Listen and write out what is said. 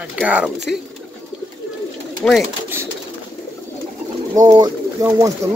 I got him. See? Flames. Lord, young ones, the